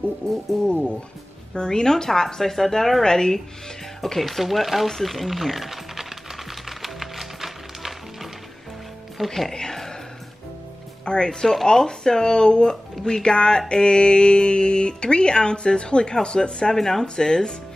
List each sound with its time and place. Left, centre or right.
1.5 s speech: centre
4.0 s speech: centre
6.8 s music: centre
9.3 s speech: centre
11.1 s music: left
11.4 s speech: centre
12.9 s music: centre
16.7 s speech: centre